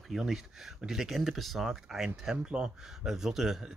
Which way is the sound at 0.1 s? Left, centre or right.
Centre.